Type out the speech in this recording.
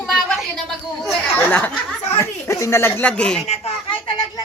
Humawak yun na mag-uwi. Wala. Sorry. Ito yung nalaglag eh. Okay na to, kahit talaglag.